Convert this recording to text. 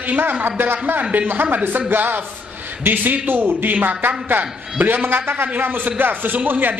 Imam Abdurrahman bin Muhammad Segaf di situ dimakamkan. Beliau mengatakan Imam Segaf, sesungguhnya